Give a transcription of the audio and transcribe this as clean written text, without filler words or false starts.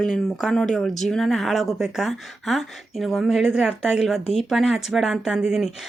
ನಿನ್ನ ಮುಖ ನೋಡಿ ಅವಳ ಜೀವನನೇ ಹಾಳಾಗೋಬೇಕಾ? ಹಾಂ, ನಿನಗೊಮ್ಮೆ ಹೇಳಿದರೆ ಅರ್ಥ ಆಗಿಲ್ವಾ? ದೀಪನೇ ಹಚ್ಚಬೇಡ ಅಂತ ಅಂದಿದ್ದೀನಿ.